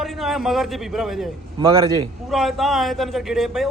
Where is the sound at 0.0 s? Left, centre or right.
Centre.